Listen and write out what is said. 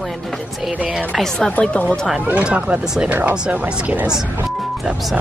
Landed, it's 8 a.m. I slept like the whole time, but we'll talk about this later. Also, my skin is up, so.